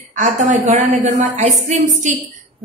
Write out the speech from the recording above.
આ તમે ઘણાને ઘરમાં ice cream stick.